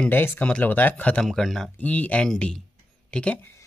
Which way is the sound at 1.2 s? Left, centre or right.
Centre.